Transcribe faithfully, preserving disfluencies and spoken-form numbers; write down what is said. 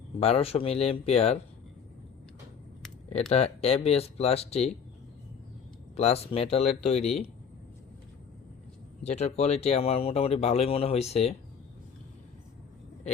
বারোশো মিলি এম্পিয়ার। এটা ABS plastic plus মেটালের তৈরি, যেটার কোয়ালিটি আমার মোটামুটি ভালোই মনে হয়েছে।